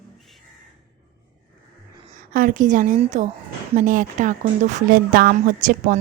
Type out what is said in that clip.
আর কি জানেন তো, মানে একটা আকন্দ ফুলের দাম হচ্ছে।